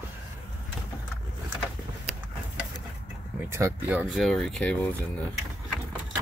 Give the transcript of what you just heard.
We tuck the auxiliary cables in the